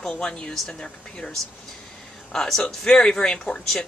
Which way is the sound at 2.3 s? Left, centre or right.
Centre.